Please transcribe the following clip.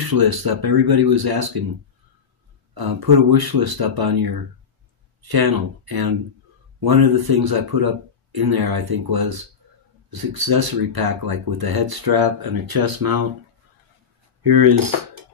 List up. Everybody was asking, put a wish list up on your channel, and one of the things I put up in there, I think, was this accessory pack, like with a head strap and a chest mount. Here is